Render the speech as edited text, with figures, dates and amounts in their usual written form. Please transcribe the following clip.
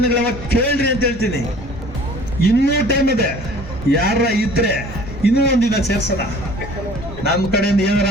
ಕೇಳ್ರಿ ಅಂತ ಹೇಳ್ತೀನಿ. ಇನ್ನೂ ಟೈಮ್ ಇದೆ, ಯಾರ ಇದ್ರೆ ಇನ್ನೂ ಒಂದಿನ ಸೇರ್ಸೋಣ. ನನ್ನ ಕಡೆಯಿಂದ ಏನಾರ.